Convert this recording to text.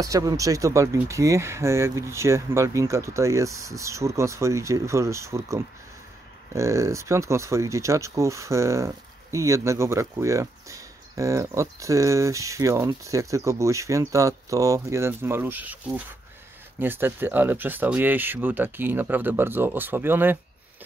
Chciałbym przejść do Balbinki. Jak widzicie, Balbinka tutaj jest z czwórką swoich z piątką swoich dzieciaczków i jednego brakuje. Od świąt, jak tylko były święta, to jeden z maluszków niestety, ale przestał jeść, był taki naprawdę bardzo osłabiony.